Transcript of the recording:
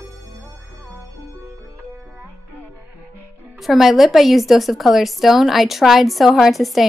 For my lip, I used Dose of Colors Stone. I tried so hard to stay